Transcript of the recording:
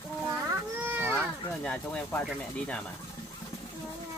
Có. Có. Thế ở nhà trông em Khoa cho mẹ đi làm à?